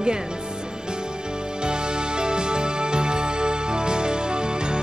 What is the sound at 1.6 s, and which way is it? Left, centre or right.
Music, right.